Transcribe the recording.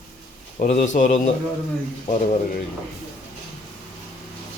ഓരോ ദിവസം ഓരോന്ന് ഓരോന്ന് കഴിക്കും. മാറി മാറി കഴിക്കും.